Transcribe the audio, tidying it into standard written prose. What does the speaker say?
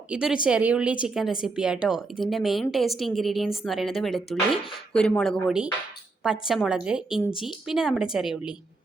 ഇതൊരു ചെറിയുള്ളി chicken recipe ആട്ടോ. ഇതിന്റെ main taste ingredients എന്ന് പറയുന്നത് വെളുത്തുള്ളി, കുരുമുളക് പൊടി, പച്ചമുളക്, ഇഞ്ചി, പിന്നെ നമ്മുടെ ചെറിയ ഉള്ളി.